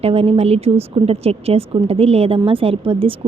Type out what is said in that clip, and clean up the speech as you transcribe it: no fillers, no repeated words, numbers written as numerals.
అని మళ్ళీ చూసుకుంటుంది, చెక్ చేసుకుంటుంది. లేదమ్మా సరిపోద్ది.